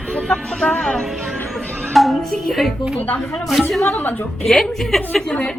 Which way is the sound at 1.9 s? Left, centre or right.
Centre.